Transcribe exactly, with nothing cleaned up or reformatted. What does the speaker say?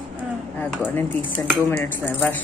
ఆగు, నేను తీస్తాను టూ మినిట్స్.